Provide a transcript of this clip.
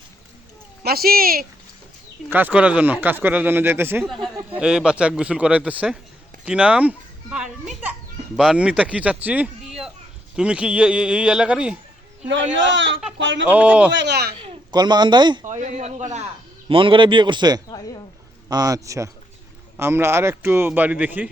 মাসি। কাজ করার জন্য যাইতেছে। এই বাচ্চা গোসল করাইতেছে। কি নাম? বার্নিতা। কি চাচ্ছি? তুমি কি এই এলাকারই? ও, কলমাকান্দায় মন করে বিয়ে করছে। আচ্ছা, আমরা আর একটু বাড়ি দেখি।